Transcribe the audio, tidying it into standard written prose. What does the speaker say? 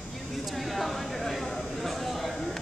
You come under.